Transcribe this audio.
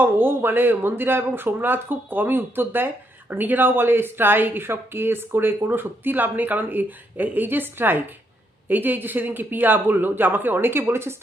ও মানে মন্দিরা এবং সোমনাথ খুব কমই উত্তর দেয়। নিজেরাও বলে স্ট্রাইক এসব কেস করে কোনো সত্যি লাভ নেই। কারণ এই যে স্ট্রাইক, এই যে সেদিনকে পিয়া বললো যে আমাকে অনেকে বলেছে।